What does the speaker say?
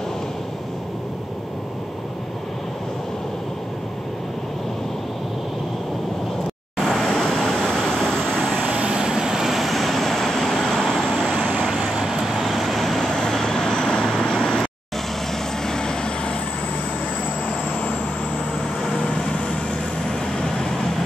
(no speech)